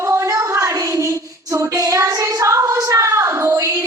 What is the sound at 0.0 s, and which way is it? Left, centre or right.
Child singing, right.